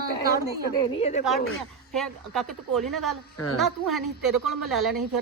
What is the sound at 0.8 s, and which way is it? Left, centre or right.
Speech, centre.